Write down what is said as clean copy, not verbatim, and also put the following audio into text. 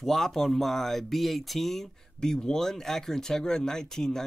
Swap on my B18, B1 Acura Integra 1990.